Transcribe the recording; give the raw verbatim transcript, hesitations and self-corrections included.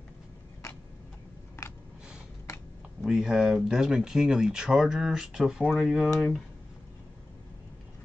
We have Desmond King of the Chargers to four ninety-nine.